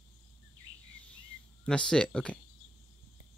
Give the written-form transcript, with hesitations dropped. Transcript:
That's it. Okay.